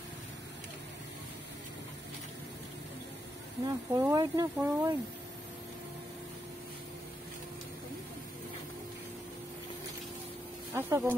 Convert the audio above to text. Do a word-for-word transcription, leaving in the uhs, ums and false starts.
Na, forward na, forward. Asa pa?